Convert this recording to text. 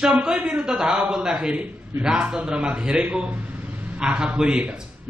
सिस्टमकै विरुद्ध धावा बोल्दाखेरि राजतन्त्रमा धेरैको आँखा फोरिएका छन्।